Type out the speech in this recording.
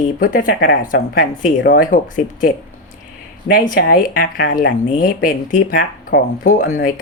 พุทธศักราช 2467 ได้ใช้อาคารหลังนี้เป็นที่พักของผู้อำนวย